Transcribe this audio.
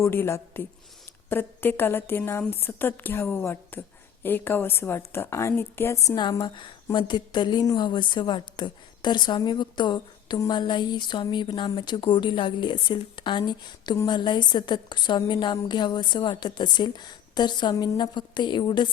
गोडी लागते. प्रत्येकाला ते नाम सतत घ्यावं वाटतं, ऐकावंसं वाटतं आणि त्याच नामामध्ये तल्लीन व्हावंसं वाटतं. तर स्वामी भक्त, तुम्हालाही स्वामी नामाची गोडी लागली असेल आणि तुम्हालाही सतत स्वामी नाम घ्यावंसं वाटत असेल तर स्वामींना फक्त एवढंच.